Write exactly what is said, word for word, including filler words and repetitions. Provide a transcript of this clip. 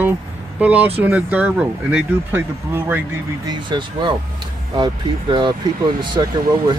But also in the third row, and they do play the Blu-ray D V Ds as well. Uh, pe-, the people in the second row will